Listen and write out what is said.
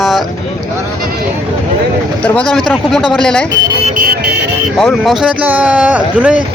तर बाजार मित्रांनो खूप मोठा भरलेला आहे. पावसाळ्यातला जुलै.